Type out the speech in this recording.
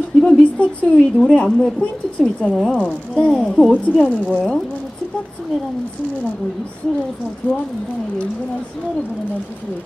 이번 미스터츄 이 노래 안무의 포인트 춤 있잖아요. 네. 그거 어떻게 하는 거예요? 이거는 추파춤이라는 춤이라고 입술에서 좋아하는 이성에게 은근한 신호를 보낸다는 뜻으로.